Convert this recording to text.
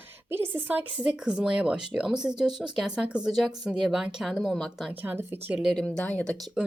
Birisi sanki size kızmaya başlıyor ama siz diyorsunuz ki yani sen kızacaksın diye ben kendim olmaktan, kendi fikirlerimden ya da